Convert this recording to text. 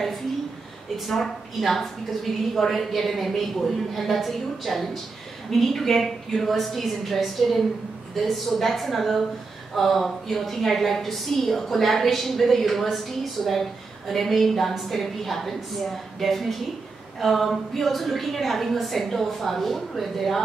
I feel it's not enough because we really got to get an MA going, and that's a huge challenge. We need to get universities interested in this, so that's another thing I'd like to see, a collaboration with a university so that an MA in dance therapy happens. Yeah. Definitely. We're also looking at having a center of our own where there are